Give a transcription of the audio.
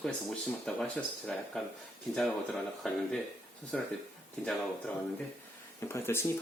치과에서 못 심었다고 하셔서 제가 약간 긴장하고 들어갔는데, 수술할 때 긴장하고 들어갔는데 임플란트를.